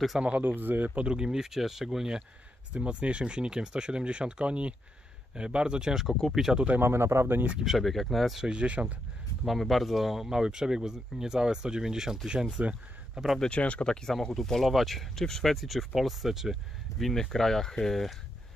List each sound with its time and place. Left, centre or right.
0.4 s speech: right
1.0 s speech: centre
6.0 s speech: centre
6.8 s speech: right
7.6 s speech: centre
8.4 s speech: centre
9.4 s speech: centre; by 13.2 s right
13.5 s speech: left
13.8 s speech: centre
17.0 s speech: centre